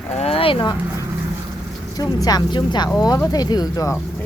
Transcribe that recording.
เอ้ยเนาะ ชุ่มฉ่ำชุ่มฉ่ำโอ้ยบ่ได้ถือดอก